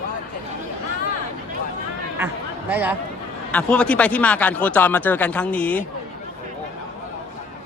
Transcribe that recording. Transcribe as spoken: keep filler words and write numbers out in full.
อ่ะได้นะ อ่ะพูดว่าที่ไปที่มาการโคจรมาเจอกันครั้งนี้